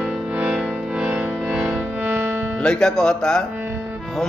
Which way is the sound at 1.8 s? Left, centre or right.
Right.